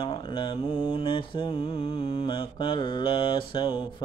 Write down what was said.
يعلمون ثم كلا سوف.